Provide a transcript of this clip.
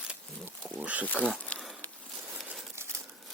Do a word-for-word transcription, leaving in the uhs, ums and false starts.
До кошика.